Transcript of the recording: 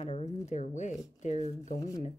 Matter who they're with, they're going to